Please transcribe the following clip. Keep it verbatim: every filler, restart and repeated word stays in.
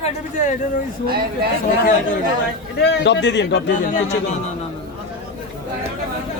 ডব দিয়ে দিন, ডব দিয়ে দিন, কিচ্ছু না।